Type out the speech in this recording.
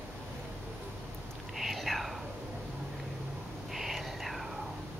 Hello. Hello.